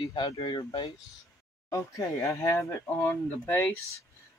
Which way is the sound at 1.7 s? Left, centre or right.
Left.